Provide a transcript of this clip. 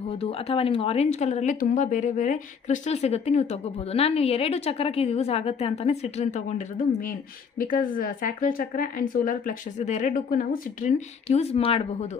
ಅಥವಾ ನಿಮ್ಗೆ ಆರೆಂಜ್ ಕಲರಲ್ಲಿ ತುಂಬ ಬೇರೆ ಬೇರೆ ಕ್ರಿಸ್ಟಲ್ ಸಿಗುತ್ತೆ, ನೀವು ತೊಗೋಬಹುದು. ನಾನು ಎರಡು ಚಕ್ರಕ್ಕೆ ಇದು ಯೂಸ್ ಆಗುತ್ತೆ ಅಂತಲೇ citrine ತೊಗೊಂಡಿರೋದು main, because sacral chakra and solar plexus ಇದೆರಡಕ್ಕೂ ನಾವು ಸಿಟ್ರಿನ್ ಯೂಸ್ ಮಾಡಬಹುದು.